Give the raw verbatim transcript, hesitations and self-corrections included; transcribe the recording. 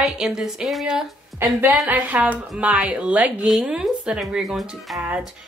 Right in this area. And then I have my leggings that I'm going to add.